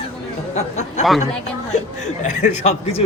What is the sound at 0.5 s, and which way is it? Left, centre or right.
Speech, left.